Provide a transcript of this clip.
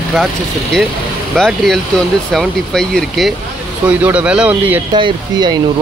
Scratches இருக்குது. Battery health வந்து 75 இருக்குது. ஸோ இதோட விலை வந்து 8500.